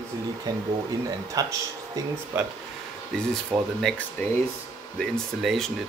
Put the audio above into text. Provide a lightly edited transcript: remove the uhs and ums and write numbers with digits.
Easily can go in and touch things, but this is for the next days. The installation.